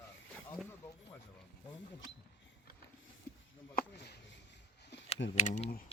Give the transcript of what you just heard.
Ver bana bunu.